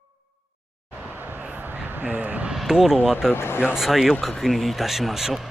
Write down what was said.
道路を渡るときは左右を確認いたしましょう。